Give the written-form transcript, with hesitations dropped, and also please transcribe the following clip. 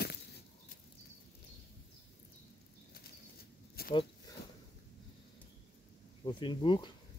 Hop. Je refais une boucle.